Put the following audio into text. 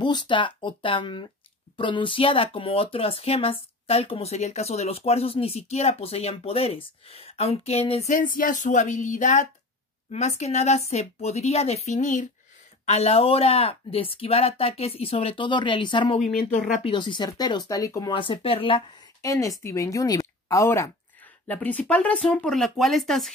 Robusta o tan pronunciada como otras gemas, tal como sería el caso de los cuarzos, ni siquiera poseían poderes, aunque en esencia su habilidad más que nada se podría definir a la hora de esquivar ataques y sobre todo realizar movimientos rápidos y certeros, tal y como hace Perla en Steven Universe. Ahora, la principal razón por la cual estas